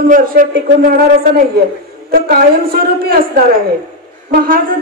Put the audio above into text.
वर्ष टिकून राहणार असं नाहीये, तो कायमस्वरूपी असणार आहे. मग हा जर